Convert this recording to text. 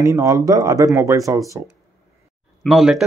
In all the other mobiles also. Now let